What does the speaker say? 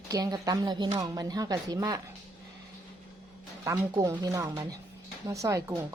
แกงกระตำแล้วพี่น้องบัดนี้เฮาก็สิมา ตำกุ้งพี่น้องบัดนี้มาซอยกุ้ง